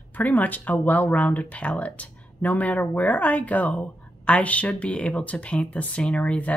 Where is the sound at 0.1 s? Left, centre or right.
Left.